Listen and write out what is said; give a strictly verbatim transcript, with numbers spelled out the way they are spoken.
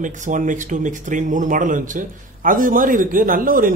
Mix one, Mix two, Mix three மூணு model இருந்துச்சு. அது மாதிரி இருக்கு. நல்ல ஒரு.